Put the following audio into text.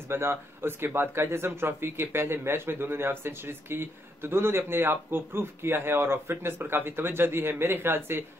बना। उसके बाद कायद-ए-आज़म ट्रॉफी के पहले मैच में दोनों ने हाफ सेंचुरीज की, तो दोनों ने अपने आप को प्रूव किया है और फिटनेस पर काफी तवज्जो दी है। मेरे ख्याल से।